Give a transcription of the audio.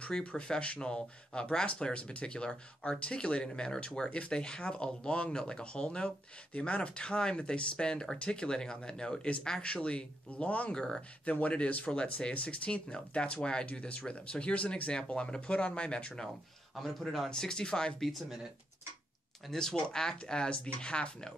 Pre-professional brass players in particular articulate in a manner to where if they have a long note, like a whole note, the amount of time that they spend articulating on that note is actually longer than what it is for, let's say, a 16th note. That's why I do this rhythm. So here's an example. I'm going to put on my metronome. I'm going to put it on 65 beats a minute, and this will act as the half note.